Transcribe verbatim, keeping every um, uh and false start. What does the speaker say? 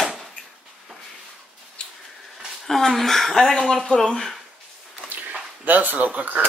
Um, I think I'm gonna put them, those little good girls.